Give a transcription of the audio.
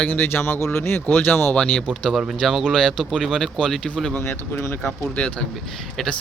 কিন্তু এই জামাগুলো নিয়ে গোল জামাও বানিয়ে পড়তে পারবেন। জামাগুলো এত পরিমাণে কোয়ালিটিফুল এবং এত পরিমাণে কাপড় দেওয়া থাকবে। এটা।